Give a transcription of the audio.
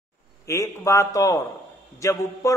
एक बात और, जब ऊपर